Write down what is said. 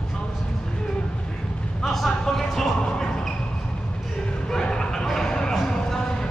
啊，后面走，后面走。